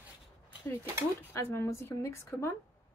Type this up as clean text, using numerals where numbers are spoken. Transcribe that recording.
Richtig gut, also man muss sich um nichts kümmern.